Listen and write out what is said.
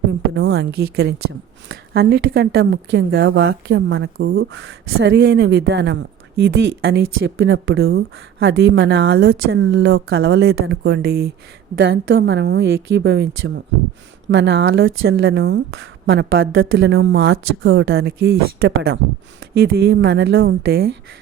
నడిపింపును అంగీకరించం. అన్నిటికంటే ముఖ్యంగా వాక్యం మనకు సరి అయిన విధానము ఇది అని చెప్పినప్పుడు అది మన ఆలోచనల్లో కలవలేదనుకోండి, దాంతో మనము ఏకీభవించము. మన ఆలోచనలను, మన పద్ధతులను మార్చుకోవడానికి ఇష్టపడం. ఇది మనలో ఉంటే.